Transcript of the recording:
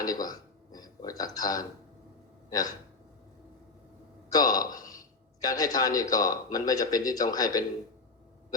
ดีกว่า บริจาคทาน นะ ก็ การให้ทานนี่ก็มันไม่จำเป็นที่ต้องให้เป็น